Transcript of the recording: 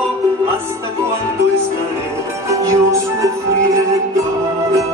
¿Hasta cuándo estaré yo sufriendo?